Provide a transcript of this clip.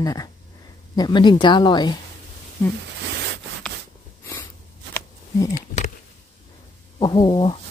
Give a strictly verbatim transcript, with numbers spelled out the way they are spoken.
น่ะ เนี่ยมันถึงจะอร่อย นี่ โอ้โห